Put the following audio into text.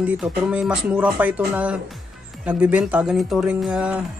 Dito. Pero may mas mura pa ito na nagbebenta. Ganito ring.